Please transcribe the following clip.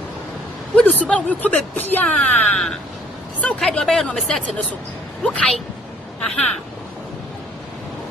Wode suban wei kɔ baabiaa. Sɛ wokae deɛ ɔbɛyɛ no me set no so. Wokae. Aha.